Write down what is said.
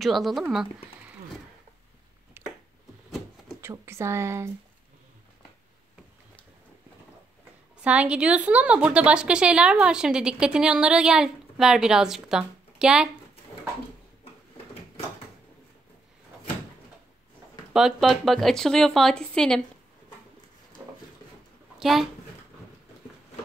Alalım mı? Çok güzel. Sen gidiyorsun ama burada başka şeyler var şimdi. Dikkatini onlara gel. Ver birazcık da. Gel. Bak bak bak, açılıyor Fatih Selim. Gel.